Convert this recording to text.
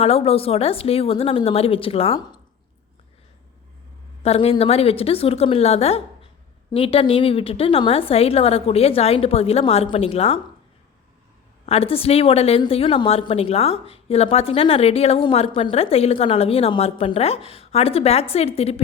அளவு ப்ளவுஸோட ஸ்லீவ் வந்து நம்ம இந்த மாதிரி வச்சுக்கலாம். பாருங்கள், இந்த மாதிரி வச்சுட்டு சுருக்கம் இல்லாத நீட்டாக நீவி விட்டுட்டு நம்ம சைடில் வரக்கூடிய ஜாயிண்ட் பகுதியில் மார்க் பண்ணிக்கலாம். அடுத்து ஸ்லீவோட லென்த்தையும் நான் மார்க் பண்ணிக்கலாம். இதில் பார்த்திங்கன்னா நான் ரெடி அளவும் மார்க் பண்ணுறேன், தையலுக்கான அளவையும் நான் மார்க் பண்ணுறேன். அடுத்து பேக் சைடு திருப்பி.